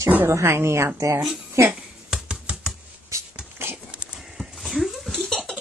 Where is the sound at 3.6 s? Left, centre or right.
Right.